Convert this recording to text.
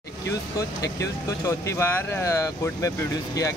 Accused को चौथी बार court में प्रोड्यूस किया।